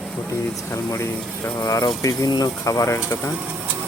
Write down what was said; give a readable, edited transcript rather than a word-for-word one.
ফুটি, ঝালমুড়ি সহ আরও বিভিন্ন খাবারের দোকান।